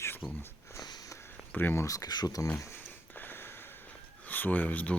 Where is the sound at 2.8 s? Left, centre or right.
Left.